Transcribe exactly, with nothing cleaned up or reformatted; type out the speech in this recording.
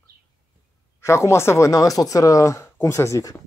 Și acum să văd, na, ăsta o țără, cum să zic,